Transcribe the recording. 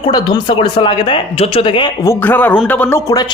ಕೂಡ ಧ್ವಂಸಗೊಳಿಸಲಾಗಿದೆ. ಜೊತೆಗೆ ಉಗ್ರರ ರುಂಡವನ್ನು ಕೂಡ.